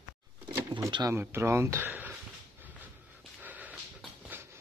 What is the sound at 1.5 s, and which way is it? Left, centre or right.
Speech, right.